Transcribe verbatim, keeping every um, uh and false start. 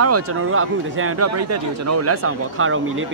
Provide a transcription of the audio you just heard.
အဲ့တော့ကျွန်တော်တို့ကအခုသင်္ကြန်အတွက်ပရိသတ်တွေကိုကျွန်တော်တို့လက်ဆောင်ပေါ့ခါရုံမီလေး။